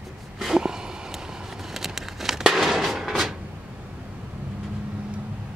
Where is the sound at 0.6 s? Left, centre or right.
Centre.